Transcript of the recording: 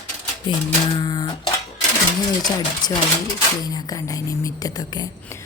പിന്നെ വേഗം അടിച്ച് വാരി ക്ലീനാക്കാണ്ടായിന് മുറ്റത്തൊക്കെ.